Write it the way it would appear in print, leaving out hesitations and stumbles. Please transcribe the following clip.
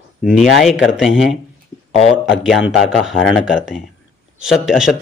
न्याय करते हैं और अज्ञानता का हरण करते हैं। सत्य असत्य।